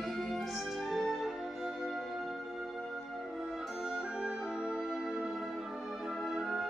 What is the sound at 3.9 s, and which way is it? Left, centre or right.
Music, centre.